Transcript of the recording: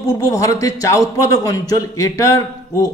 পূর্ব ভারতের চা উৎপাদক অঞ্চল, এটার ও